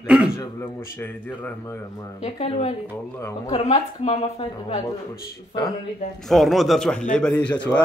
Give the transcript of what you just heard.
الحاجة بلا مشاهدين راه ما ياك الوالد. والله هما وكرماتك ماما في هاد كلشي. الفورنو اللي دارت. فورنو دارت واحد اللعيبة اللي جات.